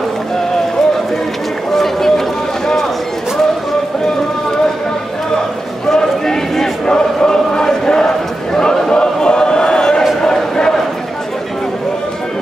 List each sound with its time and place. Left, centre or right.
1.7 s run: centre
5.9 s a sound: centre
6.9 s choir: left
8.5 s chant: centre
8.9 s choir: left
10.2 s a sound: left